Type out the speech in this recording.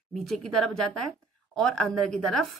नीचे की तरफ जाता है और अंदर की तरफ।